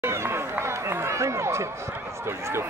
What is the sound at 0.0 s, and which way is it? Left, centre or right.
Run, right.